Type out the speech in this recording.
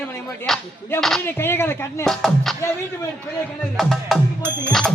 என் முன்னாடி கையை காலை கட்டினேன். என் வீட்டு போய் பெரிய கிணறு போட்டுங்க.